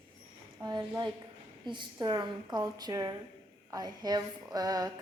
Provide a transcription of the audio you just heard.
I like Eastern culture. I have a